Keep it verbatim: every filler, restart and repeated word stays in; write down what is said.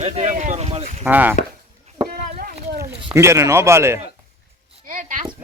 ஆ, இங்கே நோ பாலு.